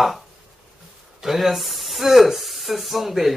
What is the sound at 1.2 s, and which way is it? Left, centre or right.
Speech, centre.